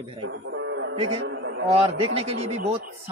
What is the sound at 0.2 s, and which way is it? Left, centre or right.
Music, right.